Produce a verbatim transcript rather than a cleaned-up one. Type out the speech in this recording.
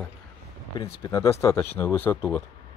В принципе, на достаточную высоту вот.